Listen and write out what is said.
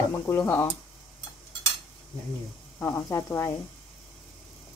Bengkulu, heeh. Nek ini ya. Heeh, satu ae.